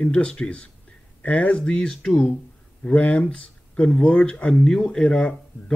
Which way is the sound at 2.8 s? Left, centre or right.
Left.